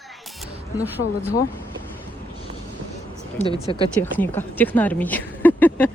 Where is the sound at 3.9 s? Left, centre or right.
Centre.